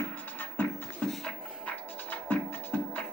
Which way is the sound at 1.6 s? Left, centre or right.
Left.